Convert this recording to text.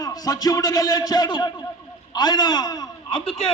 సజీవుడుగా లేచాడు ఆయన. అందుకే.